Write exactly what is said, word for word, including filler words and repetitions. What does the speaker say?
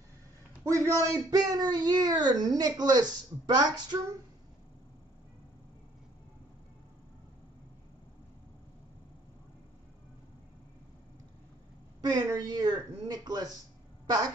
We've got a banner year, Nicklas Backstrom. Banner year, Nicklas Backstrom.